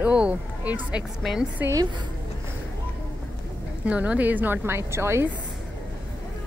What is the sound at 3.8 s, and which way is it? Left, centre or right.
A woman's voice, centre.